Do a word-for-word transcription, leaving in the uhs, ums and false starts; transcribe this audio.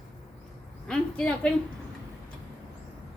อืมกินเอากิน